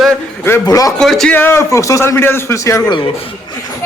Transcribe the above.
Blog করছি, social মিডিয়াতে share করে দেবো।